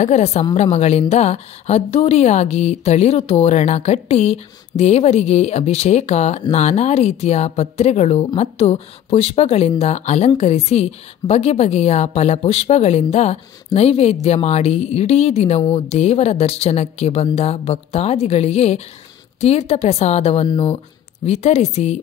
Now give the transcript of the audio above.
ಸಡಗರ ಸಂಭ್ರಮಗಳಿಂದ ಅದ್ಧೂರಿಯಾಗಿ ತಳಿರು ತೋರಣ ಕಟ್ಟಿ ದೇವರಿಗೆ ಅಭಿಷೇಕ, ನಾನಾ ರೀತಿಯ ಪತ್ರೆಗಳು ಮತ್ತು ಪುಷ್ಪಗಳಿಂದ ಅಲಂಕರಿಸಿ ಬಗೆ ಬಗೆಯ ಫಲಪುಷ್ಪಗಳಿಂದ ನೈವೇದ್ಯ ಮಾಡಿ ಇಡೀ ದಿನವೂ ದೇವರ ದರ್ಶನಕ್ಕೆ ಬಂದ ಭಕ್ತಾದಿಗಳಿಗೆ ತೀರ್ಥಪ್ರಸಾದವನ್ನು ವಿತರಿಸಿ.